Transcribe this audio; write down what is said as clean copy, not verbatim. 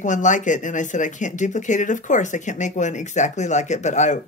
One like it. And I said, I can't duplicate it. Of course, I can't make one exactly like it, but I